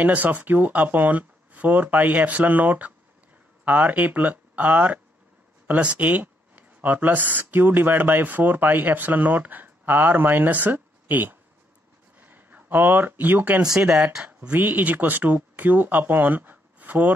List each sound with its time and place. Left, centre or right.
0.0 s speech: right
12.2 s a sound: right
14.1 s speech: centre
14.6 s speech: right